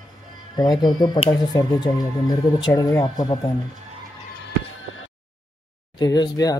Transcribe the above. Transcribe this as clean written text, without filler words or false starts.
पढ़ाई करते हो पटाख से सर्दी चढ़ जाती है, मेरे को तो चढ़ गई, आपको पता नहीं। तेजस भी।